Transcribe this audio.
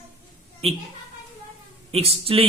Ixtli.